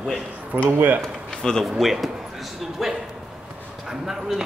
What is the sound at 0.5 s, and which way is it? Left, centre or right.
Speech, right.